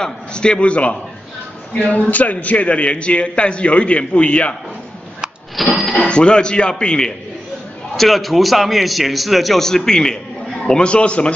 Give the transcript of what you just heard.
Step 是什么？正确的连接，但是有一点不一样。福特机要并联，这个图上面显示的就是并联。我们说什么？